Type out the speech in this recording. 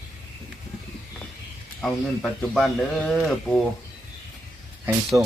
เอาเงินปัจจุบันเด้อปู่ ให้โชค